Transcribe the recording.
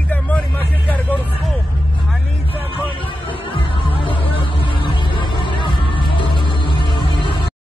That money. My kids got to go to school. I need that money.